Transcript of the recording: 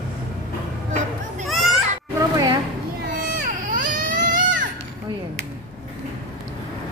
Berapa ya? Iya. Oh iya.